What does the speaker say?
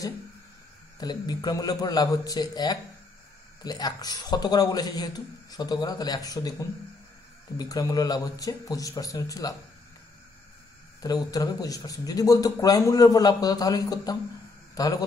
তাহলে বিক্রয় মূল্যের উপর লাভ হচ্ছে 1, তাহলে 1 শতকরা বলেছে যেহেতু শতকরা, তাহলে 100 দ্বিগুণ, তো বিক্রয় মূল্য লাভ হচ্ছে 25% হচ্ছে লাভ, তাহলে উত্তর হবে 25%। যদি বলতো ক্রয় মূল্যের উপর লাভ কত, তাহলে কি করতাম? তাহলে।